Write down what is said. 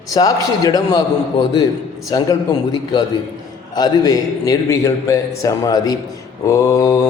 சாட்சி திடமாகும் போது சங்கல்பம் உதிக்காது. அதுவே நிர்விகல்ப சமாதி. ஓ.